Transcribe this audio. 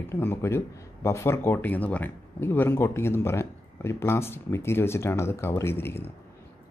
നമുക്കൊരു buffer coating എന്ന് പറയും, അല്ലെങ്കിൽ വെറും കോട്ടിംഗ് എന്നും പറയാം. ഒരു പ്ലാസ്റ്റിക് മെറ്റീരിയൽ വെച്ചിട്ടാണ് അത് കവർ ചെയ്തിരിക്കുന്നത്.